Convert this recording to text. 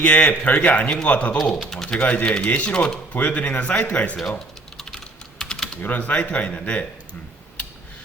이게 별게 아닌 것 같아도 제가 이제 예시로 보여드리는 사이트가 있어요. 이런 사이트가 있는데.